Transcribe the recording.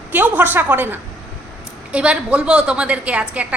কেউ ভরসা করে না। এবার বলবো তোমাদেরকে আজকে একটা।